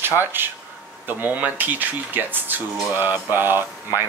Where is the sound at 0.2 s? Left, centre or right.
Right.